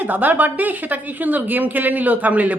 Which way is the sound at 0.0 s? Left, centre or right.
Right.